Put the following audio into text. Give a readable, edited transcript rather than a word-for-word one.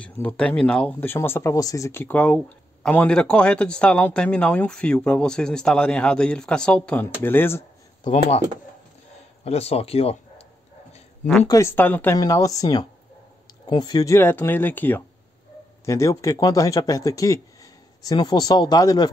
No terminal, deixa eu mostrar pra vocês aqui qual a maneira correta de instalar um terminal em um fio, pra vocês não instalarem errado aí e ele ficar soltando, beleza? Então vamos lá. Olha só aqui, ó. Nunca instale um terminal assim, ó, com o fio direto nele aqui, ó. Entendeu? Porque quando a gente aperta aqui, se não for soldado, ele vai